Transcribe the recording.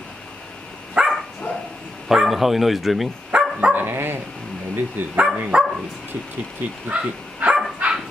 How you know he's dreaming? Nah, this is dreaming. Kick, kick, kick, kick, kick.